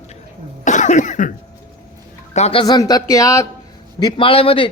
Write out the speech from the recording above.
काका सांगतात की ह्या दीपमाळ्यामध्ये.